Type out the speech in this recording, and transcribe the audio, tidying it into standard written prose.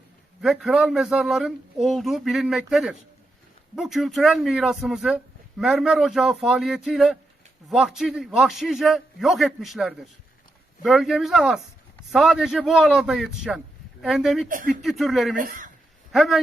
Ve kral mezarların olduğu bilinmektedir. Bu kültürel mirasımızı mermer ocağı faaliyetiyle vahşice yok etmişlerdir. Bölgemize has sadece bu alanda yetişen endemik bitki türlerimiz hemen